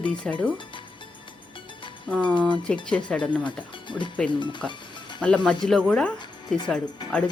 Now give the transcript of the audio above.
తీశాడు, చెక్ చేశాడు అన్నమాట. ఉడికిపోయింది ముక్క. మళ్ళీ మధ్యలో కూడా తీశాడు. అడుగు.